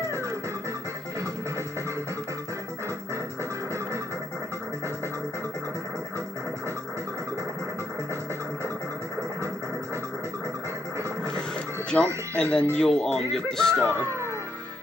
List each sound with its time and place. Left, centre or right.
11.9 s speech: centre